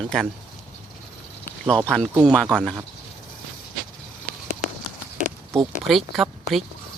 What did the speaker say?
อนกัน รอพันธุ์กุ้งมาก่อนนะครับ ปลูกพริกครับพริก